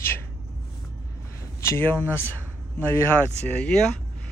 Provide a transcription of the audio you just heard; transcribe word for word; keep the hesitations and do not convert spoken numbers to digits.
Чи є у нас навігація? Є.